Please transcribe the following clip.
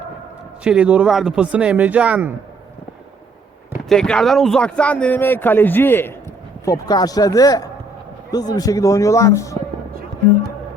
İçeriye doğru verdi pasını Emrecan. Tekrardan uzaktan deneme, kaleci. Top karşıladı. Hızlı bir şekilde oynuyorlar.